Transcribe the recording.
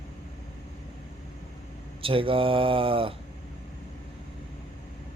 제가.